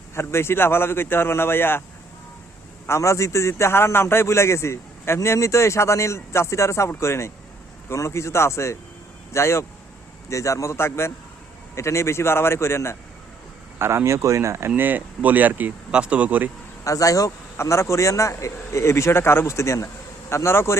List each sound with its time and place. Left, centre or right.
0.1 s a man's voice: left
2.8 s a man's voice: left
13.7 s speech: right
14.8 s speech: right
16.8 s speech: left
17.6 s a man's voice: left